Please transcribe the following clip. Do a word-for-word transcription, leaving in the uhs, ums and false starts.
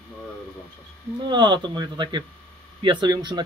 No, rozłączasz. No, to mówię, to takie. Ja sobie muszę na